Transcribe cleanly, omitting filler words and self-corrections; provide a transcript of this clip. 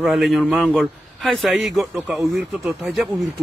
Leñol maa ngol, hay so a yii goɗɗo ka o wirtoto, ta jaɓu wirtu.